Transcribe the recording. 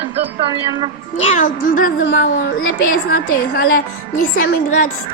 Dostaniemy. Nie no, bardzo mało. Lepiej jest na tych, ale nie chcemy grać.